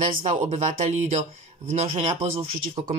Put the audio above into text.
Wezwał obywateli do wnoszenia pozwów przeciwko.